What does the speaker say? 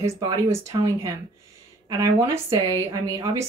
His body was telling him. And I want to say, I mean, obviously